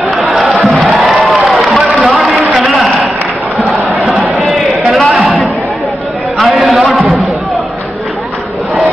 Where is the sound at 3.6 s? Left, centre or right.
Right.